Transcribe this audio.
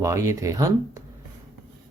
y에 대한.